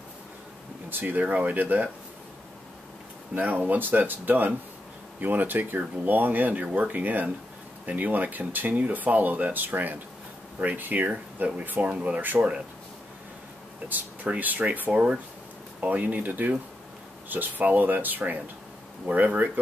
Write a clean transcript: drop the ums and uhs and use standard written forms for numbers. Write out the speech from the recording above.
You can see there how I did that. Now, once that's done, you want to take your long end, your working end, and you want to continue to follow that strand right here that we formed with our short end. It's pretty straightforward. All you need to do is just follow that strand. Wherever it